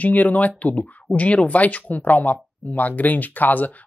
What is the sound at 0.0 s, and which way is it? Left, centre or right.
Speech, left.